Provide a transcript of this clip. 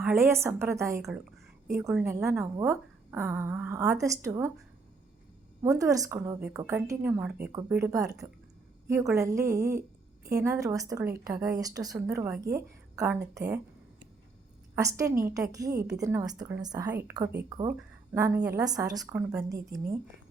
ಹಳೆಯ ಸಂಪ್ರದಾಯಗಳು ಇವುಗಳನ್ನೆಲ್ಲ ನಾವು ಆದಷ್ಟು ಮುಂದುವರಿಸ್ಕೊಂಡು ಹೋಗಬೇಕು, ಕಂಟಿನ್ಯೂ ಮಾಡಬೇಕು, ಬಿಡಬಾರ್ದು. ಇವುಗಳಲ್ಲಿ ಏನಾದರೂ ವಸ್ತುಗಳು ಇಟ್ಟಾಗ ಎಷ್ಟು ಸುಂದರವಾಗಿ ಕಾಣುತ್ತೆ, ಅಷ್ಟೇ ನೀಟಾಗಿ ಈ ಬಿದಿರಿನ ವಸ್ತುಗಳನ್ನ ಸಹ ಇಟ್ಕೋಬೇಕು. ನಾನು ಎಲ್ಲ ಸಾರಿಸ್ಕೊಂಡು ಬಂದಿದ್ದೀನಿ.